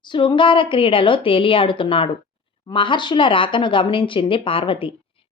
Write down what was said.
శృంగార క్రీడలో తేలియాడుతున్నాడు. మహర్షుల రాకను గమనించింది పార్వతి.